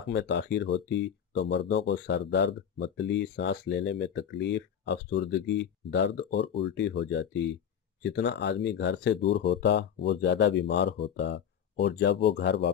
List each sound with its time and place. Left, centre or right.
0.1 s speech: left